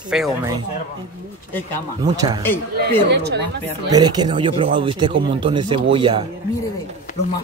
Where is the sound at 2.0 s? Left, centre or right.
Centre.